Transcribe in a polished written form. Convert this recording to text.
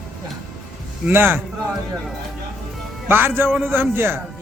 ના, બહાર જવાનું તો સમજ્યા.